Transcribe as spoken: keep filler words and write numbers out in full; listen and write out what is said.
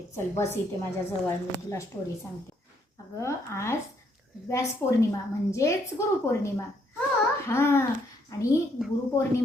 चल बस इथे माझ्याजवळ, मी तुला स्टोरी सांगते. अगं, आज व्यास पौर्णिमा म्हणजेच गुरुपौर्णिमा. हा, आणि गुरुपौर्णिमा.